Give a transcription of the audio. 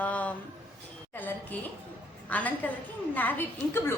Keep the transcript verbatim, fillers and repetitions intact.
కలర్కి, ఆనంద్ కలర్కి navy ink blue.